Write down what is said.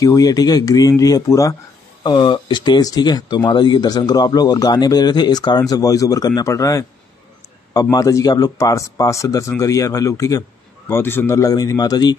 हुई है, ठीक है, ग्रीनरी है पूरा स्टेज, ठीक है। तो माता जी के दर्शन करो आप लोग। और गाने बज रहे थे, इस कारण से वॉइस ओवर करना पड़ रहा है। अब माता जी के आप लोग पास से दर्शन करिए यार भाई लोग, ठीक है। बहुत ही सुंदर लग रही थी माता जी।